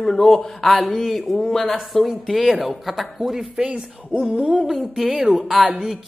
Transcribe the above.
Exterminou ali uma nação inteira. O Katakuri fez o mundo inteiro ali.